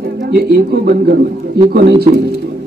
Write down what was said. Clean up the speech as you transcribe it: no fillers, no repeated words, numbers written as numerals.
ये इको बंद करो, इको नहीं चाहिए।